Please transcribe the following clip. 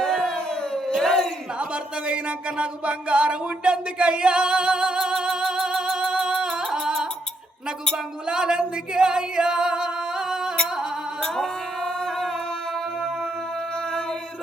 నా భర్త పోయినాక నాకు బంగారం ఉండేందుకయ్యా, నాకు బంగుళాలెందుకే అయ్యా?